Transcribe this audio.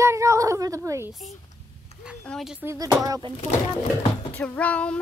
Got it all over the place. And then we just leave the door open for them to roam.